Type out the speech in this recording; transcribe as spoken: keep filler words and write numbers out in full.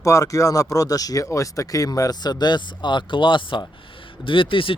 Парк U A на продаж є ось такий Mercedes А-класа. дві тисячі.